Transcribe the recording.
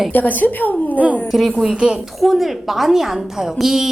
약간 실패 없는. 그리고 이게 톤을 많이 안 타요. 이